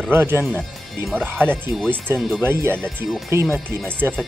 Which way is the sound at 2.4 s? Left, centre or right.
Right.